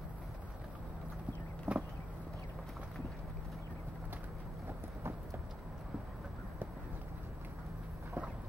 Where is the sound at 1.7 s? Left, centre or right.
Right.